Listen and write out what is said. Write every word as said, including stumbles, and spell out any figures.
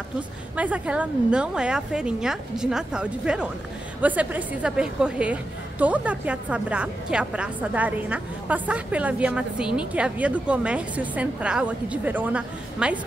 Mas aquela não é a feirinha de Natal de Verona. Você precisa percorrer toda a Piazza Bra, que é a Praça da Arena, passar pela Via Mazzini, que é a via do comércio central aqui de Verona, mais